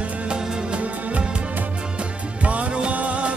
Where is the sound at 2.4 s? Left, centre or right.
Right.